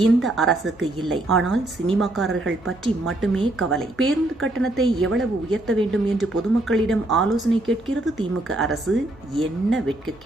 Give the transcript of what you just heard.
இந்த அரசுக்கு இல்லை. ஆனால் சினிமாக்காரர்கள் பற்றி மட்டுமே கவலை. பேருந்து கட்டணத்தை எவ்வளவு உயர்த்த வேண்டும் என்று பொதுமக்களிடம் ஆலோசனை கேட்கிறது திமுக அரசு. என்ன வெட்க.